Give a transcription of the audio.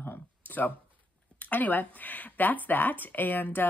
Home. So anyway, that's that. And